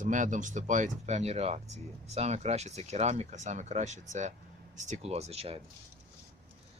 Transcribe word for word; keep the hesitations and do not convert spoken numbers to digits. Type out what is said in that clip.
З медом вступають в певні реакції. Саме краще — це кераміка, саме краще — це стекло, звичайно.